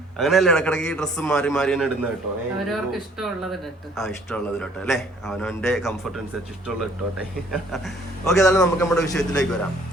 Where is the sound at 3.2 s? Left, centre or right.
Centre.